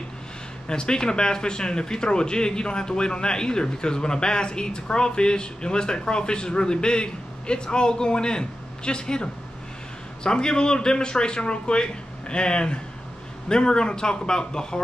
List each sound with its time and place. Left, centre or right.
0.7 s speech: left